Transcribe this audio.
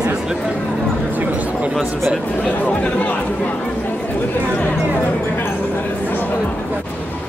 Was ist?